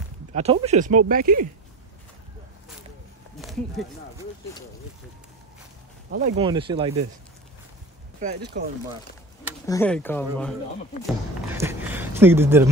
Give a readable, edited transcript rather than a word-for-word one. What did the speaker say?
I told you we should smoke back here. Nah, real shit though, real shit. I like going to shit like this. In fact, just call it tomorrow. Hey, call him tomorrow. This nigga just did a